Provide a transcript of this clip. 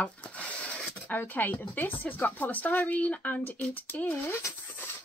Okay, this has got polystyrene and it is.